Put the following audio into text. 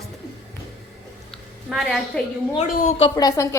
મારે આજ થઈ ગયું મોડું, કપડાં સંકે.